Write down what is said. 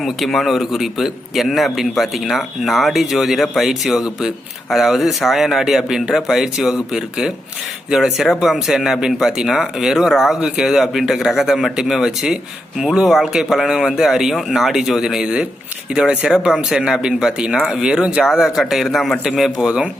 முக்கியமான ஒரு குறிப்பு என்ன அப்படின்னு பார்த்தீங்கன்னா, நாடி ஜோதிட பயிற்சி வகுப்பு, அதாவது சாயநாடி அப்படின்ற பயிற்சி வகுப்பு இருக்குது. இதோட சிறப்பு அம்சம் என்ன அப்படின்னு பார்த்தீங்கன்னா, வெறும் ராகு கேது அப்படின்ற கிரகத்தை மட்டுமே வச்சு முழு வாழ்க்கை பலனும் வந்து அறியும் நாடி ஜோதிடம் இது. இதோட சிறப்பு அம்சம் என்ன அப்படின்னு பார்த்தீங்கன்னா, வெறும் ஜாதக கட்டை இருந்தால் மட்டுமே போதும்.